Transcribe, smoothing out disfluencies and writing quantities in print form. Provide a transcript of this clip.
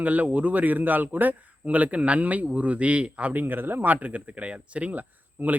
ஒருவர் இருந்தால் கூட உங்களுக்கு நன்மை உறுதி அப்படிங்கிறதுல மாற்றுக்கிறது கிடையாது. சரிங்களா? உங்களுக்கு.